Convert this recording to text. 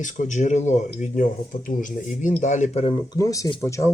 Різко джерело від нього потужне, і він далі перемкнувся і почав.